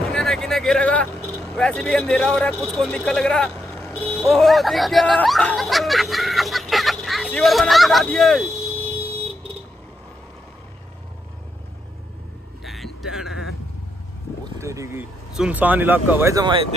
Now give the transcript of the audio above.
किने ना किने गिरेगा, वैसे भी अंधेरा हो रहा है, कुछ कौन दिखा लग रहा। ओहो दिख गया, सीवर बना के ला दिए। सुनसान इलाका भाई जमाए।